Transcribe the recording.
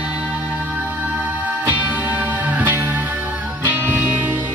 (no speech)